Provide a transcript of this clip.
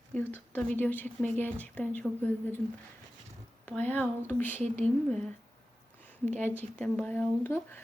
YouTube'da video çekmeyi gerçekten çok özledim. Bayağı oldu, bir şey değil mi? Gerçekten bayağı oldu.